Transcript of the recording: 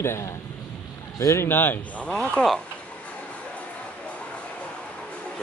ね。Very nice. ヤマハか。